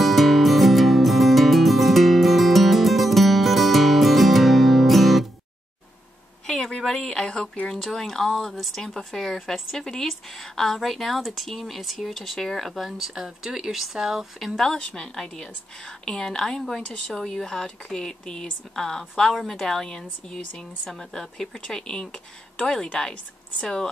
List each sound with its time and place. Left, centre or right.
0.0 s music: centre
6.4 s a sound: centre
7.7 s a woman's voice: centre
14.6 s speech: centre